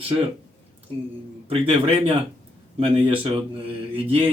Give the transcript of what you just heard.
Ще прийде время, в мене є ще одна ідея.